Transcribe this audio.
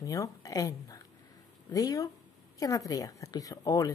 Σημείο 1, 2 και ένα 3. Θα κλείσω όλες.